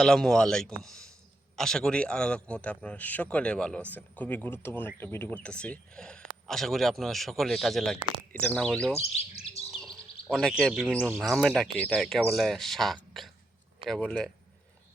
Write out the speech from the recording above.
আসসালামু আলাইকুম। আশা করি আল্লাহর রহমতে আপনারা সকলে ভালো আছেন। খুবই গুরুত্বপূর্ণ একটা ভিডিও করতেছি, আশা করি আপনারা সকলে কাজে লাগবে। এটার নাম হলো, অনেকে বিভিন্ন নামে ডাকে, এটা কে বলে শাক, কে বলে।